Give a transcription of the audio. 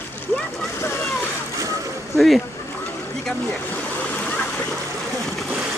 Плыви. Иди ко мне.